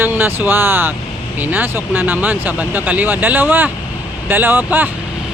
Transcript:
Ang naswak. Pinasok na naman sa bandang kaliwa. Dalawa. Dalawa pa.